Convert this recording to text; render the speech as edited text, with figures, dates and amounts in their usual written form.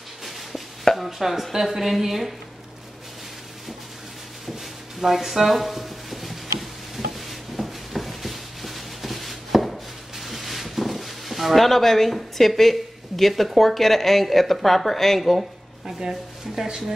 I'm going to try to stuff it in here, like so. All right. No, no, baby. Tip it. Get the cork at the proper angle. I got you.